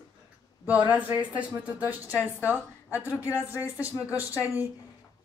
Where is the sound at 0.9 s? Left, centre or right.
Centre.